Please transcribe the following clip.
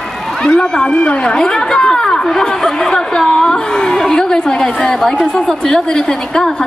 몰라도 아는 거예요. 알겠죠? 같이 부르면 되는 거죠. 이 곡을 저희가 이제 마이크를 써서 들려드릴 테니까.